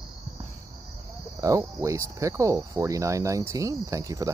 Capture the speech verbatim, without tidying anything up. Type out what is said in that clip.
Oh, waste pickle, forty-nine nineteen. Thank you for the